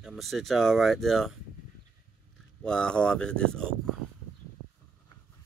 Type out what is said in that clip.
I'm gonna sit y'all right there while I harvest this okra.